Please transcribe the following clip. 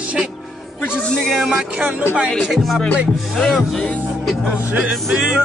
Shank. Richest nigga in my county, nobody ain't taking my plate. Shit, me.